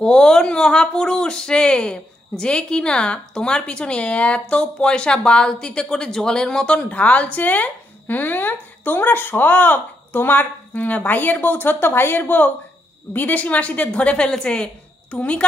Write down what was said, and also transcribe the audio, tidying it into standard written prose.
কোন মহাপুরুষ সে যে কিনা তোমার পিছনে এত পয়সা বালতিতে করে জলের মতন ঢালছে? তোমরা সব তোমার ভাইয়ের বউ, ছোট্ট ভাইয়ের বউ বিদেশি মাসিদের ধরে ফেলেছে, তুমি।